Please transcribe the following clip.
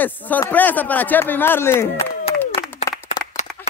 Sorpresa para Chepe y Marley.